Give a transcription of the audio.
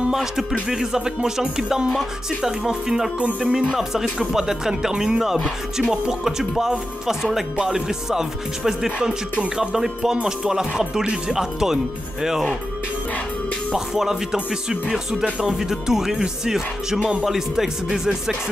Je te pulvérise avec mon Genkidama. Si t'arrives en finale contre des minables, ça risque pas d'être interminable. Dis-moi pourquoi tu baves, de toute façon les bas, les vrais savent. Je pèse des tonnes, tu tombes grave dans les pommes. Mange-toi la frappe d'Olivier Atton. Eh oh. Parfois la vie t'en fait subir, soudain t'as envie de tout réussir. Je m'en bats les steaks, des insectes.